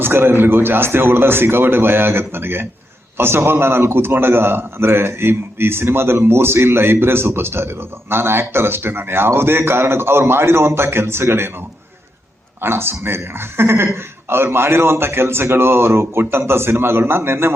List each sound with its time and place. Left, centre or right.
0.0 s a man's voice: right
12.6 s a man's voice: right